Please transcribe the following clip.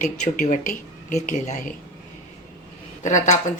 एक छोटी वाटी घेतलेला आहे. तर आता आपण